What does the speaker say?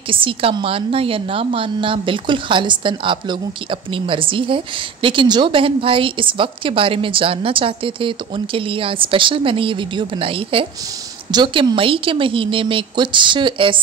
किसी का मानना या ना मानना बिल्कुल खालिसतन आप लोगों की अपनी मर्ज़ी है, लेकिन जो बहन भाई इस वक्त के बारे में जानना चाहते थे तो उनके लिए आज स्पेशल मैंने ये वीडियो बनाई है, जो कि मई के महीने में कुछ ऐसे।